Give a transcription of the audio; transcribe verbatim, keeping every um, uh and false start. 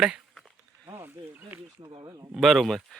હા, બે બે દિવસનો ગાળો. બરોબર.